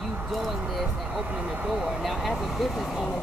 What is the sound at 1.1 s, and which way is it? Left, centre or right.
Speech, centre.